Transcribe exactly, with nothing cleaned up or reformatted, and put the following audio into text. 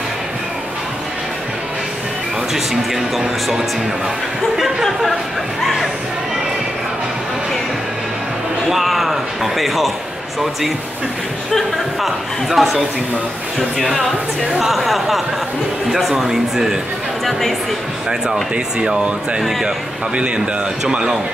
然后去行天宫收惊，有没有？哇，好背后收惊，哈，你知道收惊吗？收惊。你叫什么名字？我叫 Daisy。来找 Daisy 哦，在那个 Pavilion 的 Jo Malone。